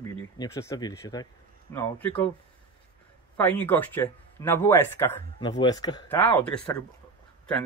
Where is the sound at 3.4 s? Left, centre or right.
Centre.